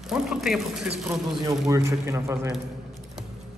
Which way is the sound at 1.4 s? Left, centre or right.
Centre.